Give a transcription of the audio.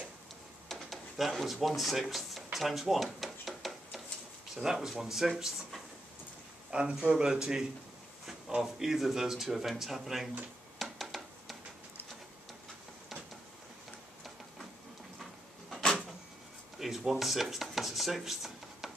That was 1/6 times 1. So that was 1/6. And the probability of either of those two events happening is 1/6 plus a sixth.